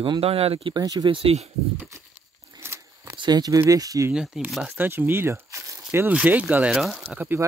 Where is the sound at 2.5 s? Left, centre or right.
Right.